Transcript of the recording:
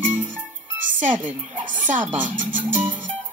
7. Sabah.